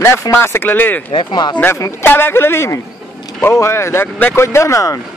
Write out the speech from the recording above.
Não é fumaça aquilo ali? É fumaça. Não é fumaça. Que é aquilo ali, meu? Porra, não é coisa de Deus não.